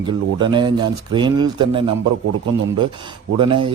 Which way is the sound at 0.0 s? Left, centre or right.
Centre.